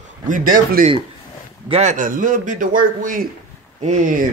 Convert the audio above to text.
We definitely got a little bit to work with, and